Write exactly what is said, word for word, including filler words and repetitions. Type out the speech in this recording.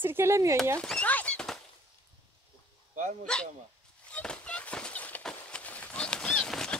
Sirkelemiyorsun ya. Var mı uşağıma?